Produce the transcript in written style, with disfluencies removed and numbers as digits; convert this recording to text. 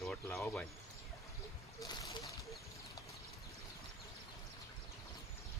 રોટલા હો ભાઈ.